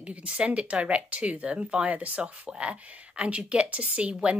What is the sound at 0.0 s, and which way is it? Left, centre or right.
Speech, right.